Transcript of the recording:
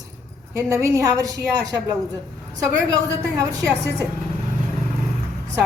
हे नवीन ह्या वर्षी या अशा ब्लाऊज, सगळे ब्लाऊज आता ह्या वर्षी असेच आहेत.